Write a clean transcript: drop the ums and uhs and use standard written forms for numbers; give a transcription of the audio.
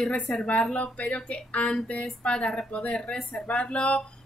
Reservarlo, pero que antes para poder reservarlo.